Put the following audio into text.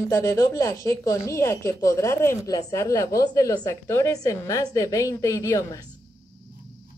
De doblaje con IA que podrá reemplazar la voz de los actores en más de 20 idiomas.